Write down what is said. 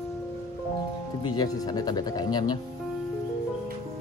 Thì video chia sẻ đây, tạm biệt tất cả anh em nhé.